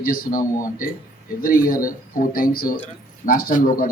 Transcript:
చేస్తున్నాము అంటే, every year four times national Lok.